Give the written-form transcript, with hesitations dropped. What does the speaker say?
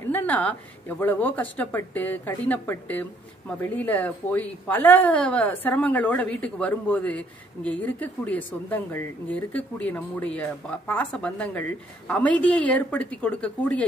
என்னன்னா, எவ்வளவோ கஷ்டப்பட்டு கடினப்பட்டு நம்ம வெளியில போய் பல சிரமங்களோட வீட்டுக்கு வரும்போது இங்க இருக்கக்கூடிய சொந்தங்கள், இங்க இருக்கக்கூடிய நம்முடைய பாச பந்தங்கள் அமைதியை ஏற்படுத்தி கொடுக்கக்கூடிய.